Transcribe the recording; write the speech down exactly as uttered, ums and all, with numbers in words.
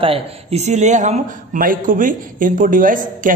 है, इसीलिए हम माइक को भी इनपुट डिवाइस कहते हैं।